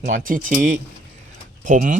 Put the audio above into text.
หนอนชี้ชี้ ผม